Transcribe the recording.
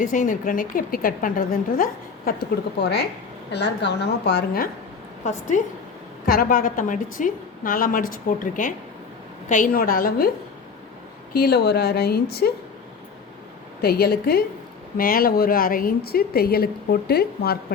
Design இருக்கிற neck எப்படி cut பண்ணுறதுன்றதை கற்றுக் கொடுக்க போகிறேன். எல்லோரும் கவனமாக பாருங்கள். ஃபஸ்ட்டு கரபாகத்தை மடித்து நாலாக மடித்து போட்டிருக்கேன். கையினோட அளவு கீழே ஒரு அரை இன்ச்சு தையலுக்கு, மேலே ஒரு அரை இன்ச்சு தையலுக்கு போட்டு மார்க்.